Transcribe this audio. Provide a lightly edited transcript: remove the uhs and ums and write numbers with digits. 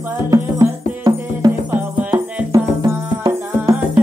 पर्वत से पवन समाना।